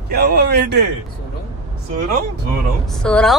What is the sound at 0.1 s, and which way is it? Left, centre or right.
Speech, right.